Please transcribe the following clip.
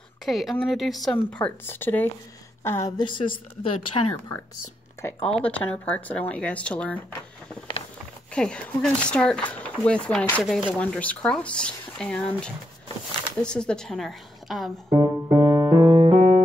Okay, I'm going to do some parts today. This is the tenor parts. Okay, all the tenor parts that I want you guys to learn. Okay, we're going to start with When I Survey the Wondrous Cross, and this is the tenor.